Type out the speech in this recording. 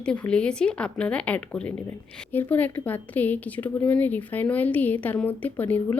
ভুলে গেছি, আপনারা অ্যাড করে নেবেন। এরপর একটি পাত্রে কিছুটা পরিমাণে রিফাইন অয়েল দিয়ে তার মধ্যে পনিরগুলো।